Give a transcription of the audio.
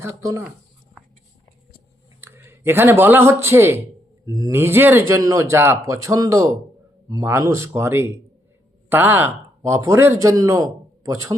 থাকতো না। এখানে বলা হচ্ছে, নিজের জন্য যা পছন্দ মানুষ করে তা অপরের জন্য পছন্দ।